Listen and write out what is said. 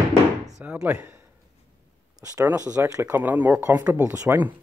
Sadly, the Sturnus is actually coming on more comfortable to swing.